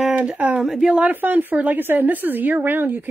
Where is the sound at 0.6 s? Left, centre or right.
Centre.